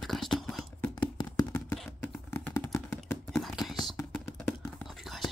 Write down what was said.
You guys doing well. In that case, hope you guys.